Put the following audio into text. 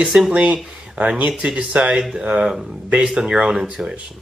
You simply need to decide based on your own intuition.